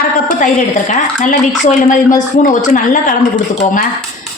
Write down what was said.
அரை கப்பு தயிர் எடுத்திருக்கேன். நல்லா விக்ஸோ இல்லை மாதிரி இது மாதிரி ஸ்பூனை வச்சு நல்லா கலந்து கொடுத்துக்கோங்க.